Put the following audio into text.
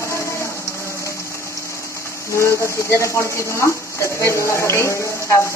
ଲୁଣ ତ ସିଝାରେ ପଡ଼ିଛି ଲୁଣ, ସେଥିପାଇଁ ଲୁଣ ପକେଇ।